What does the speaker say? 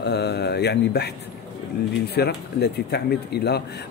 يعني بحث للفرق التي تعمد إلى.